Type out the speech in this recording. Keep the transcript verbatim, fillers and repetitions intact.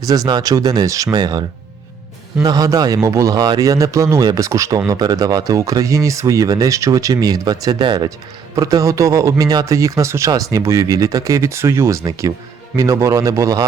Зазначив Денис Шмигаль. Нагадаємо, Болгарія не планує безкоштовно передавати Україні свої винищувачі Міг двадцять дев'ять, проте готова обміняти їх на сучасні бойові літаки від союзників. Міноборони Болгарії.